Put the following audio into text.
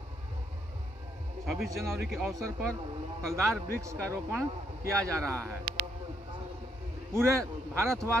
26 जनवरी के अवसर पर फलदार वृक्ष का रोपण किया जा रहा है। पूरे भारतवासी।